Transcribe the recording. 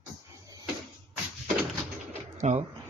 Au.